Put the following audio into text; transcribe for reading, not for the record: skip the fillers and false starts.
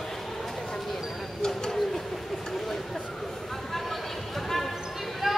Antes también, ahora.